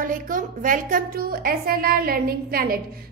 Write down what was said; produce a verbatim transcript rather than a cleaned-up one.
Alaikum. Welcome to S L R Learning Planet.